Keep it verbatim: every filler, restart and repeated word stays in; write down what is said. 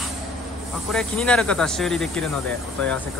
あ、これ気になる方は修理できるのでお問い合わせく